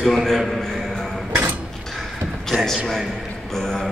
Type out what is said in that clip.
Feeling ever, man. Can't explain it, but.